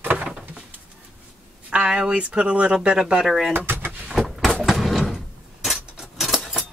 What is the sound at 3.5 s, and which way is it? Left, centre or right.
Vehicle, right.